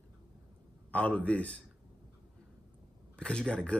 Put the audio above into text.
All of this because you got a gut.